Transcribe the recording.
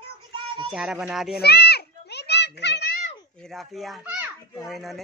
चारा बना दिया इन्होंने, ये राफिया और इन्होंने।